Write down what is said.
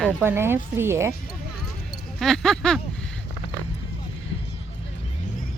Open आहे, free आहे.